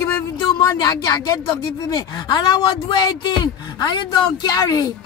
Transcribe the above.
Give me 2 money, I can't Kentucky for me. And I was waiting, and you don't carry.